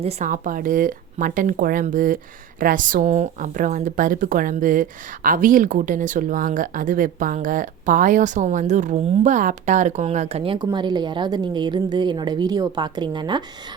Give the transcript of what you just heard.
சாப்பாடு, மட்டன் குழம்பு, ரசம், அப்புறம் வந்து பருப்பு குழம்பு, அவியல் கூட்டுன்னு சொல்லுவாங்க, அது வைப்பாங்க. பாயாசம் வந்து ரொம்ப ஆப்டாக இருக்குங்க. கன்னியாகுமரியில் யாராவது நீங்கள் இருந்து என்னோடய வீடியோவை பார்க்குறீங்கன்னா.